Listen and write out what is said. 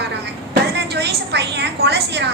வராங்க. 15 வயசு பையன் கொலை செய்கிறான்.